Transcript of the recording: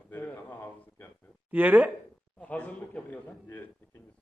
Evet. Delikanlı hafızlık yapıyor. Diğeri? Hazırlık yapıyor. İkincisi.